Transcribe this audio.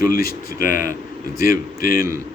40টা J-10।